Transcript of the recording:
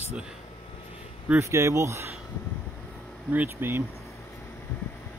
The roof gable and ridge beam.